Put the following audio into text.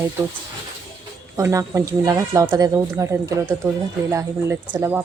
आहे तोच नागपंचमीला घातला होता, त्याचं उद्घाटन केलं होतं, तोच घातलेला आहे. म्हणलं चला.